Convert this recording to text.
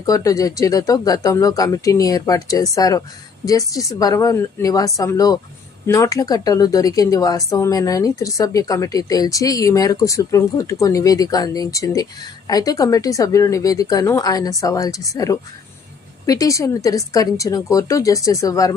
High court జడ్జీలతో గతంలో కమిటీని ఏర్పాటు చేశారు. జస్టిస్ వర్మ నివాసంలో నోట్ల కట్టలు దొరికింది వాస్తవమేనని త్రిసభ్య కమిటీ తేల్చి ఈ మేరకు సుప్రీంకోర్టుకు నివేదిక అందించింది. అయితే కమిటీ సభ్యుల నివేదికను ఆయన సవాల్ చేశారు. పిటిషన్ను తిరస్కరించిన కోర్టు జస్టిస్ వర్మ.